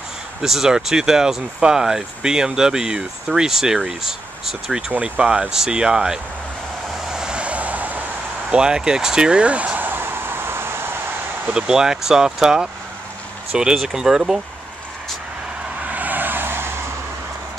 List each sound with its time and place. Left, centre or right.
0.4 s speech: centre
4.9 s speech: right
7.1 s vehicle: centre; by 8.0 s right
8.5 s speech: centre
9.8 s vehicle: right
11.5 s speech: centre
15.8 s vehicle: right